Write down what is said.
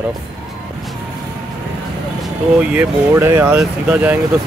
तो ये बोर्ड है, यहाँ से सीधा जाएंगे तो।